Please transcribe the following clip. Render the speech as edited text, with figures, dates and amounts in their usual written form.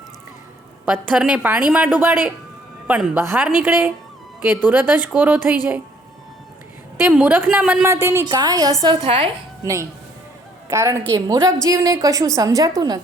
પથ્થરને પાણીમાં ડૂબાડે પણ બહાર નીકળે કે તુરત જ કોરો થઈ જાય. તે મૂરખના મનમાં તેની કાંઈ અસર થાય નહીં, કારણ કે મૂરખ જીવને કશું સમજાતું નથી.